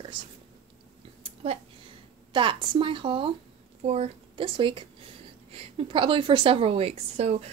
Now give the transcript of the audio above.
But that's my haul for this week, and probably for several weeks. So